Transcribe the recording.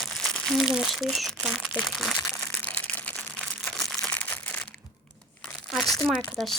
Nereden açılıyor? Şuradan dökeyim. Açtım arkadaşlar.